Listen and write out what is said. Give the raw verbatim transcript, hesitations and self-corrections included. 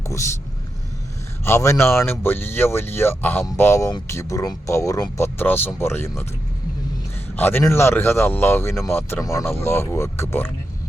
Course. അവനാണ് വലിയ വലിയ അഹംഭാവവും കിബിറും പവറും പത്രാസും പറയുന്നത്. അതിനുള്ള അർഹത അള്ളാഹുവിന് മാത്രമാണ്. അള്ളാഹു അക്ബർ.